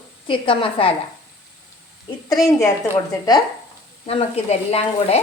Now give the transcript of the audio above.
Chicken masala ഇത്രയും ചേർത്ത് കൊടുത്തിട്ട് നമുക്കിതെല്ലാം കൂടെ.